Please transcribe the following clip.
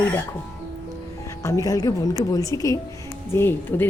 এই দেখো, আমি কালকে বোনকে বলছি কি যে এই তোদের।